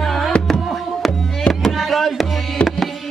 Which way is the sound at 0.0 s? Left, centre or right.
Centre.